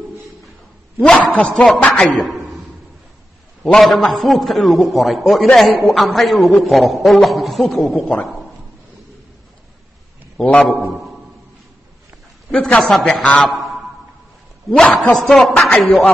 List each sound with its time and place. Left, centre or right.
1.0 s a man's voice: centre
1.5 s a man's voice: centre
1.8 s a man's voice: left
2.0 s a man's voice: centre
3.6 s a man's voice: centre
10.3 s a man's voice: centre
12.4 s a man's voice: centre